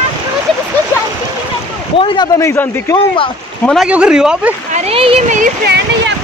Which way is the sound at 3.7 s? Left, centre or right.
Centre.